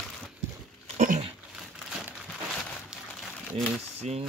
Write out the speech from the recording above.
Isinya.